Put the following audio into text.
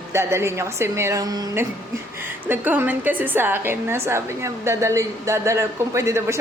Dadalhin nyo kasi merong nag-comment kasi sa akin na sabi niya dadala kung pwede daw ba siya.